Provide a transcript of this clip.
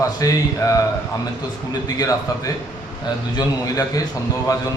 পাশেই আমেত্ত স্কুলের দিকে রাস্তাতে দুজন মহিলাকে সন্দেহভাজন।